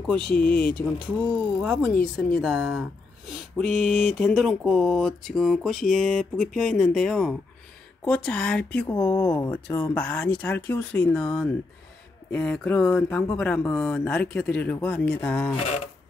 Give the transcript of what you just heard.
꽃이 지금 두 화분이 있습니다. 우리 덴드롱 꽃 지금 꽃이 예쁘게 피어 있는데요. 꽃 잘 피고 좀 많이 잘 키울 수 있는 그런 방법을 한번 가르쳐 드리려고 합니다.